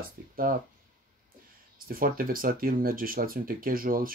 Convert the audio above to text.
Da? Este foarte versatil, merge și la ținute casual.